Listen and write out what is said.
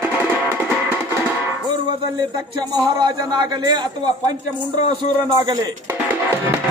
ಪೂರ್ವದಲ್ಲಿ ದಕ್ಷ ಮಹಾರಾಜನಾಗಲಿ ಅಥವಾ ಪಂಚಮುಂಡ್ರಾಸುರನಾಗಲಿ.